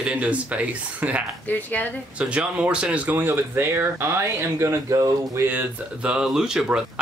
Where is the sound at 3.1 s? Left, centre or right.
Right.